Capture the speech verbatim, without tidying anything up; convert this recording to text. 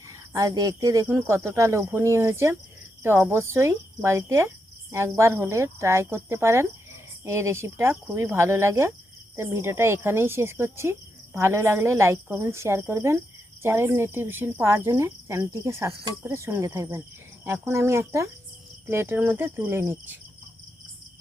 আর দেখতে দেখুন কতটা লোভনীয় হয়েছে। তো অবশ্যই বাড়িতে একবার হলে ট্রাই করতে পারেন, এই রেসিপিটা খুবই ভালো লাগে। তো ভিডিওটা এখানেই শেষ করছি। ভালো লাগলে like, comment, share করবেন। চ্যানেল নোটিফিকেশন পাওয়ার জন্যে চ্যানেলটিকে সাবস্ক্রাইব করে সঙ্গে থাকবেন। এখন আমি একটা প্লেটের মধ্যে তুলে নিচ্ছি।